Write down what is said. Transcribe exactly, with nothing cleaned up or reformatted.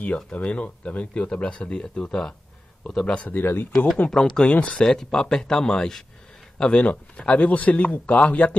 Ó, tá vendo? Tá vendo que tem outra braçadeira, tem outra, outra braçadeira ali. Eu vou comprar um canhão sete para apertar mais. Tá vendo? Ó? Aí você liga o carro e a